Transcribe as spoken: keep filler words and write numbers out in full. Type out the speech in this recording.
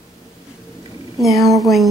Now we're going